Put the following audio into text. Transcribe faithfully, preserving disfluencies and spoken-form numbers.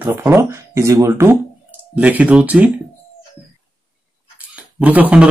କ୍ଷେତ୍ରଫଳ is equal to ଲେଖି ଦଉଛି ବୃତ୍ତଖଣ୍ଡ।